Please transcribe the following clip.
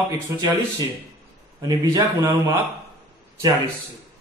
140 છે અને બીજા ખૂણાનું માપ 40 છે.